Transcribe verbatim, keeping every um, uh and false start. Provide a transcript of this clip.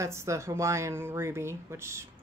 That's the Hawaiian ruby, which